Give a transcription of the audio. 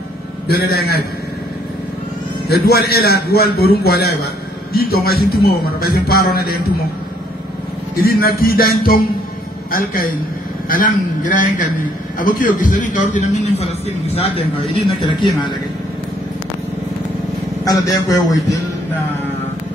Bele da ngai. E dual ela dual borun kwala ba. Din to ngai sin tumo mara bai sin paro na den tumo. Idin na ki dan tong alkain alang girayen kani. Abo kiyo gisani kawrtina min Palestine gisa den ko idin na kala ki ngala ke. Ala den ko woitel na.